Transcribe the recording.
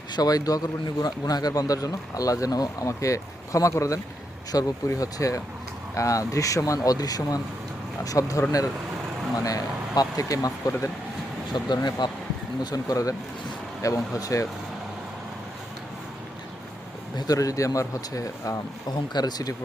সবাই দোয়া করবেন গুনাহগার বান্দার জন্য, আল্লাহ যেন আমাকে ক্ষমা করে দেন। সর্বোপরি হচ্ছে দৃশ্যমান অদৃশ্যমান সব ধরনের মানে পাপ থেকে মাফ করে দেন, সব ধরনের পাপ মোচন করে দেন। এবং হচ্ছে ভেতরে যদি আমার হচ্ছে অহংকারের ছিটে।